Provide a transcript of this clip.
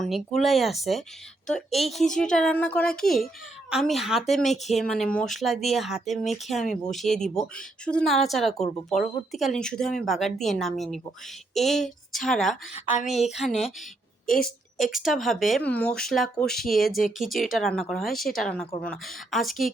অনেকগুলাই আছে। তো এই খিচুড়িটা রান্না করা কি, আমি হাতে মেখে মানে মশলা দিয়ে হাতে মেখে আমি বসিয়ে দিব, শুধু নাড়াচাড়া করব। পরবর্তীকালীন শুধু আমি বাগার দিয়ে নামিয়ে নিব। এছাড়া আমি এখানে এক্সট্রাভাবে মশলা কষিয়ে যে খিচুড়িটা রান্না করা হয় সেটা রান্না করব না আজকে।